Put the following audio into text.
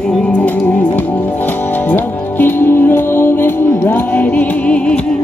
Rockin', rollin', riding.